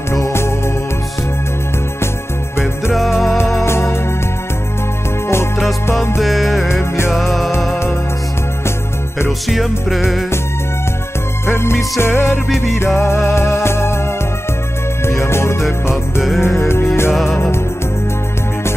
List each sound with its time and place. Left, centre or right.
0.1 s music: left
2.6 s music: centre
3.3 s music: left
6.2 s music: centre
6.7 s music: left
9.5 s music: centre
11.4 s music: left
15.2 s music: left